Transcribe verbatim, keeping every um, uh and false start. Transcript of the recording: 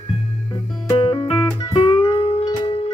(no speech)